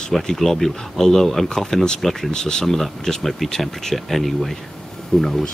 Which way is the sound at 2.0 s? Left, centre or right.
Centre.